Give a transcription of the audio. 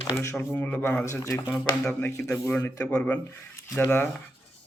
করে স্বল্প মূল্য বাংলাদেশের যে কোনো প্রান্তে আপনি কিতাবগুলো নিতে পারবেন। যারা।